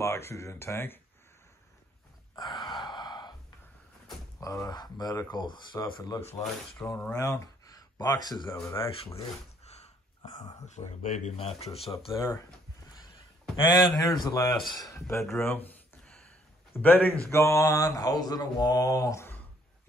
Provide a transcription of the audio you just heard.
Oxygen tank. A lot of medical stuff, it looks like, strewn around. Boxes of it, actually. Looks like a baby mattress up there. And here's the last bedroom. The bedding's gone, holes in the wall.